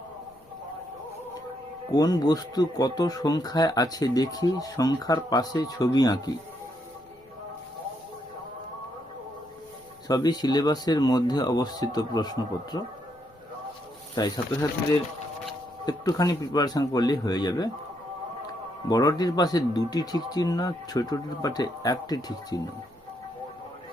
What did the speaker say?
কোন বস্তু কত সংখ্যায় আছে দেখি, সংখ্যার পাশে ছবি আঁকি। সবই সিলেবাসের মধ্যে অবস্থিত প্রশ্নপত্র, তাই ছাত্রছাত্রীদের একটুখানি প্রিপারেশন করলেই হয়ে যাবে। বড়টির পাশে দুটি ঠিক চিহ্ন, ছোটটির পাশে একটি ঠিক চিহ্ন।